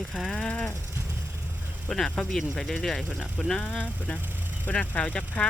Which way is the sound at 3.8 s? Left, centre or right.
Left.